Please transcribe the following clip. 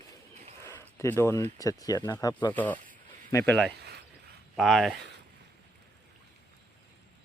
ที่โดนเฉียดๆนะครับ แล้วก็ ไม่เป็นไร ไป